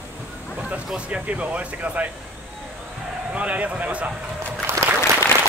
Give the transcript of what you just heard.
僕たち硬式野球部を応援してください。今までありがとうございました。